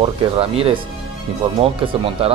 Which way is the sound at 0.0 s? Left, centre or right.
Centre.